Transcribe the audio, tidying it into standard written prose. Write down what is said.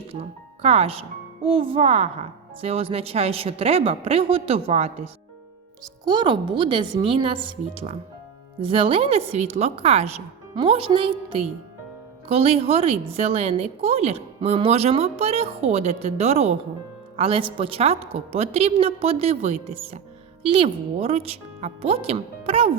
Каже: "Увага!" Це означає, що треба приготуватись. Скоро буде зміна світла. Зелене світло каже: можна йти. Коли горить зелений колір, ми можемо переходити дорогу. Але спочатку потрібно подивитися ліворуч, а потім праворуч.